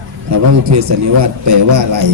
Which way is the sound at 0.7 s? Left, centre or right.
Right.